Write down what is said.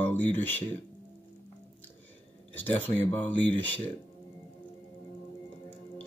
Leadership. It's definitely about leadership.